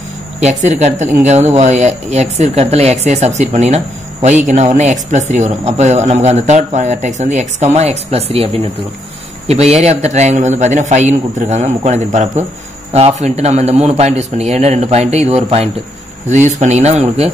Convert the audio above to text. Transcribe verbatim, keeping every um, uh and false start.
X இருக்க இடத்துல இங்கே வந்து எக்ஸ் இருக்க இடத்துல எக்ஸே சப்ஸ்டிட் பண்ணிங்கன்னா ஒய்க்கு என்ன வரும்னா X plus three வரும். அப்போ நமக்கு அந்த தேர்ட் வெர்டெக்ஸ் வந்து x comma x plus three அப்படின்னு எடுத்துக்கிறோம். இப்போ area of the triangle வந்து பார்த்தீங்கன்னா ஃபைவ்னு கொடுத்துருக்காங்க முக்கோணத்தின் பரப்பு. ஆஃப் இன்ட்டு நம்ம இந்த மூணு பாயிண்ட் யூஸ் பண்ணி, ஏன்னா ரெண்டு பாயிண்ட், இது ஒரு பாயிண்ட், இது யூஸ் பண்ணிங்கன்னா உங்களுக்கு.